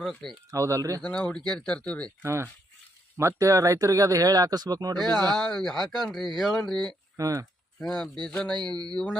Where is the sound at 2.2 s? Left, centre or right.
Right.